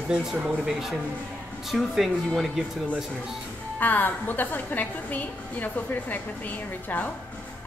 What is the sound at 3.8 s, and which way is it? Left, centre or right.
A woman's voice, left.